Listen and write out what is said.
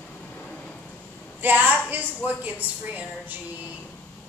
That is what Gibbs free energy.